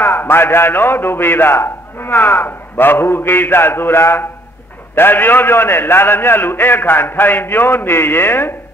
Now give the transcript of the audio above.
မထာနောဒုပိဒ မှန်ပါ ဗဟုကိစ္စဆိုတာတပြောပြောနဲ့လာသမျှလူအခခံထိုင်ပြောနေရင်။